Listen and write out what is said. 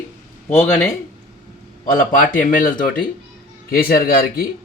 పోగానే వాళ్ళ పార్టీ ఎమ్మెల్యేలతోటి కేసీఆర్ గారికి.